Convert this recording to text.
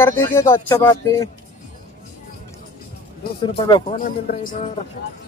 कर दीजिए तो अच्छा बात है। 200 रुपये में फोन मिल रही इधर।